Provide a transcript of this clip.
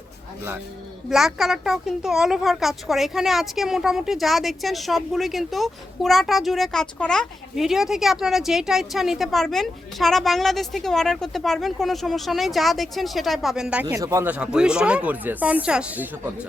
Black. Black কালারটাও কিন্তু all over কাজ করা। এখানে আজকে মোটামুটি যা দেখছেন সবগুলোই কিন্তু পুরাটা জুড়ে কাজ করা। ভিডিও থেকে আপনারা যেটা ইচ্ছা নিতে পারবেন, সারা বাংলাদেশ থেকে অর্ডার করতে পারবেন, কোনো সমস্যা নেই। যা দেখছেন সেটাই পাবেন। দেখেন। 250 আপু, এগুলো অনেক গর্জিয়াস। 50। 250।